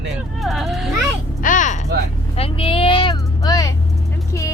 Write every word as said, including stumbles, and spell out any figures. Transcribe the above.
หนึ่ง อ่ะ ว่า น้องดิมเอ้ยน้ำคิ